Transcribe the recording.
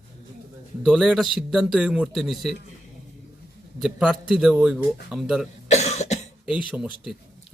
দলে একটা সিদ্ধান্ত এই মুহূর্তে নিছে যে প্রার্থী দেওয়া হইব আমাদের এই সমষ্টিত।